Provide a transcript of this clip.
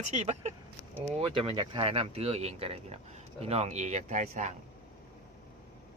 ที่ไป โอ้จะมันอยากทายน้ำถือเอาเองก็ได้พี่น้อง พี่น้องเอกอยากทายสร้าง